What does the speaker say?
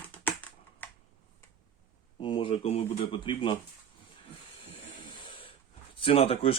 Може, кому буде потрібно. Ціна такої.